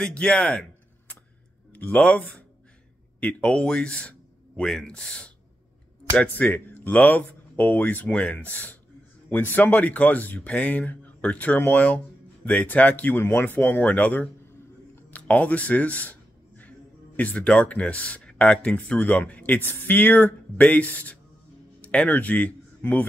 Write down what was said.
Again. Love, it always wins. That's it. Love always wins. When somebody causes you pain or turmoil, they attack you in one form or another. All this is, is the darkness acting through them. It's fear-based energy moving.